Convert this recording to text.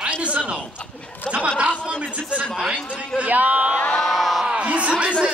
Wein ist erlaubt. Sag mal, darf man mit 17 Wein trinken? Ja. Die 17.